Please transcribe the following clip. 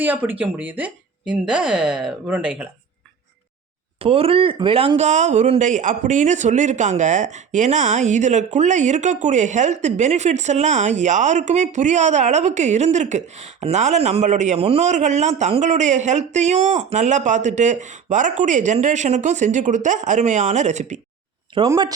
பிடிக்க முடியுது இந்த உருண்டைகளை. பொருள் விளங்கா உருண்டை அப்படின்னு சொல்லியிருக்காங்க. ஏன்னா இதில்குள்ளே இருக்கக்கூடிய ஹெல்த் பெனிஃபிட்ஸ் எல்லாம் யாருக்குமே புரியாத அளவுக்கு இருந்திருக்கு. அதனால் நம்மளுடைய முன்னோர்கள்லாம் தங்களுடைய ஹெல்த்தையும் நல்லா பார்த்துட்டு வரக்கூடிய ஜென்ரேஷனுக்கும் செஞ்சு கொடுத்த அருமையான ரெசிபி. ரொம்ப.